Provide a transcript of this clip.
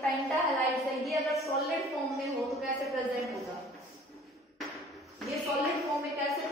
पेंटाहेलाइड्स है, ये अगर सॉलिड फॉर्म में हो तो कैसे प्रेजेंट होगा, ये सॉलिड फॉर्म में कैसे?